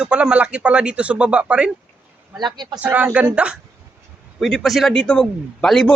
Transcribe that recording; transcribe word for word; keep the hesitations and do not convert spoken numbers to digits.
Pala, malaki pala dito sa baba pa rin. Malaki pa sa Saka ang ganda. Pwede pa sila dito mag-volleyball.